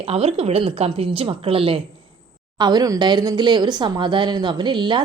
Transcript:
അവർക്ക് ഇവിടെ നിൽക്കാം, പിഞ്ചു മക്കളല്ലേ. അവനുണ്ടായിരുന്നെങ്കിലേ ഒരു സമാധാനമായിരുന്നു. അവനില്ലാതെ.